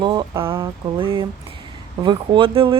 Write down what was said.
А коли виходили.